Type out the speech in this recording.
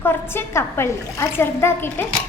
കുറച്ച് കപ്പള്ളി ആ ചെറുതാക്കിയിട്ട്.